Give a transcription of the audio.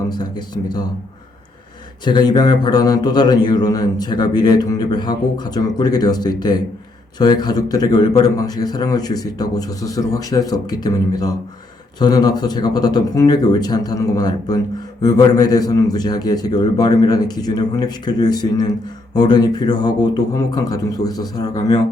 감사하겠습니다. 제가 입양을 바라는 또 다른 이유로는 제가 미래에 독립을 하고 가정을 꾸리게 되었을 때 저의 가족들에게 올바른 방식의 사랑을 줄 수 있다고 저 스스로 확신할 수 없기 때문입니다. 저는 앞서 제가 받았던 폭력이 옳지 않다는 것만 알 뿐 올바름에 대해서는 무지하기에 제게 올바름이라는 기준을 확립시켜 줄 수 있는 어른이 필요하고 또 화목한 가정 속에서 살아가며.